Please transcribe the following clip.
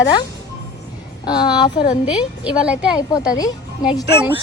కదా ఆఫర్ ఉంది. ఇవాళ అయితే అయిపోతుంది. నెక్స్ట్ డే నుంచి.